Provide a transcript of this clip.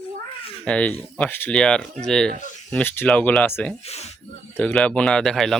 এই অস্ট্রেলিয়ার যে মিষ্টি লাউগুলো আছে, তো এগুলা বোনা দেখাইলাম।